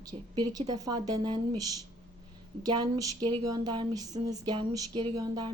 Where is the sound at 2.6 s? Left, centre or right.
Centre.